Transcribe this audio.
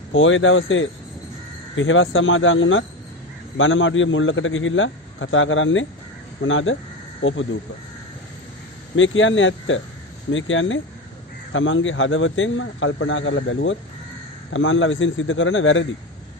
පෝය දවසේ පෙහෙවස් සමාදන් වුණත් බණ මඩුවේ මුල්ලකට ගිහිල්ලා කතා කරන්නේ මොනවාද? ඕපදූප. මේ කියන්නේ ඇත්ත. මේ කියන්නේ තමන්ගේ හදවතෙන්ම කල්පනා කරලා බැලුවොත් තමන්ලා විසින් සිදු කරන වැරදි.